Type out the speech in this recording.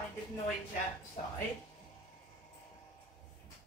Kind of noise outside.